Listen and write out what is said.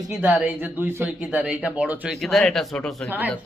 চৌকিদার, এই যে দুই চৌকিদার, এইটা বড় চৌকিদার, এটা ছোট চৌকিদার।